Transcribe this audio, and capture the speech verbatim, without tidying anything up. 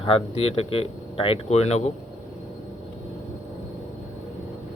হাত দিয়ে এটাকে টাইট করে নেব।